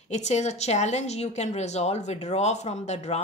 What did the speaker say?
It says a challenge you can resolve, withdraw from the drama.